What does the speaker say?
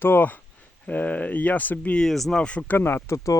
То я собі знав, що канат, то.